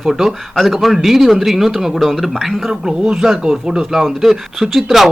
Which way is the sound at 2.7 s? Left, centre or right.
Centre.